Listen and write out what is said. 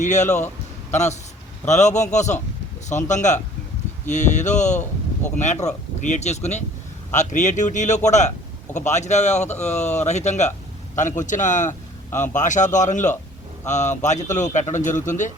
మీడియాలో తన ప్రలోభం కోసం సొంతంగా ఏదో ఒక మ్యాటర్ క్రియేట్ చేసుకుని ఆ క్రియేటివిటీలో కూడా ఒక బాధ్యత రహితంగా తనకు వచ్చిన భాషా ధోరణిలో బాధ్యతలు పెట్టడం జరుగుతుంది.